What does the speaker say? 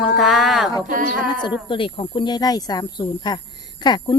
คุณค่ะ ขอบคุณ ค่ะ มาสรุปตัวเลขของคุณยายไล่30ค่ะ ค่ะคุณ